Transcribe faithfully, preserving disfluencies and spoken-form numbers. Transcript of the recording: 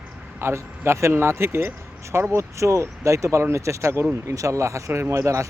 আর গাফেল না থেকে সর্বোচ্চ দায়িত্ব পালনের চেষ্টা করুন। ইনশাআল্লাহ হাসরের ময়দান।